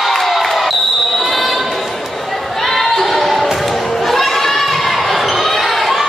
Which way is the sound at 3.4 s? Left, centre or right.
Centre.